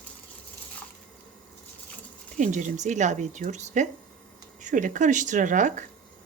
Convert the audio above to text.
Tenceremize ilave ediyoruz ve şöyle karıştırarak.